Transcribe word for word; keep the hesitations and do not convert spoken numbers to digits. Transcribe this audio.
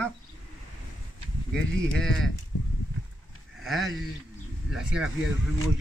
قال لي ها الاعتراف ديالو في الموجه.